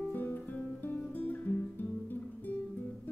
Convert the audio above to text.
(no speech)